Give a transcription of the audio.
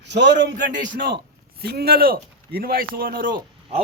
Showroom condition, single invoice owner.